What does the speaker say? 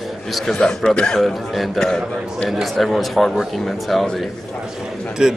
Just because that brotherhood and just everyone's hardworking mentality. Did